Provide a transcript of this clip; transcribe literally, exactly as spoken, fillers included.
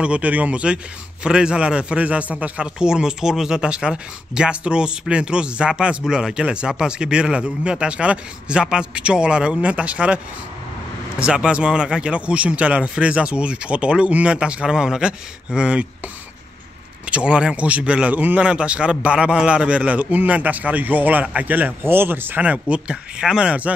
O'tadigan bo'lsak, frezalari, frezasidan tashqari tormoz, tormozdan tashqari gastro, splentros, zapas bular akalar, zapasga beriladi. Undan tashqari zapas pichoqlari, undan tashqari zapas mana bunaqa akalar qo'shimchalari, frezasi o'zi uch qatorli, undan tashqari mana bunaqa e, pichoqlari ham qo'shib beriladi. Undan ham tashqari barabanlari beriladi. Undan tashqari yog'lar akalar, hozir sanab o'tgan hamma narsa.